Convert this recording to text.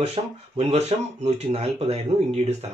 മുൻവർഷം 140 ഇന്ത്യയുടെ സ്ഥാനം.